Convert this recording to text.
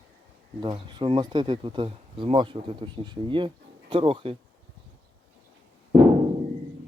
Да, що мастити тут, змащувати точніше є трохи.